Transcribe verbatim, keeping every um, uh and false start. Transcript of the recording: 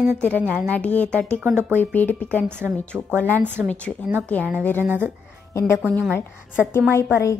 എന്ന് തിരഞ്ഞാൽ നടിയെ തട്ടിക്കൊണ്ടുപോയി പീഡിപ്പിക്കാൻ ശ്രമിച്ചു, കൊല്ലാൻ ശ്രമിച്ചു എന്നൊക്കെയാണ് വരുന്നത്. എന്റെ കുഞ്ഞുങ്ങൾ സത്യമായി പറയുക.